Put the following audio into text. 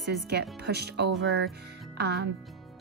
Get pushed over.